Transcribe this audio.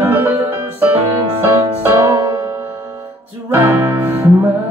River, sing sweet song to rock my.